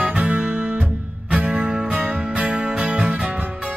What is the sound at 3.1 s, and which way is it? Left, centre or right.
Music, right.